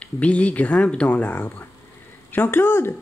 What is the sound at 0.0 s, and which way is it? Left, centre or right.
Speech, centre.